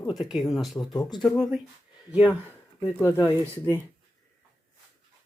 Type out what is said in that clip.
Отакий у нас лоток здоровий. Я викладаю сюди.